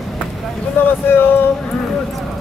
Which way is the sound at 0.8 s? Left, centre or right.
Left.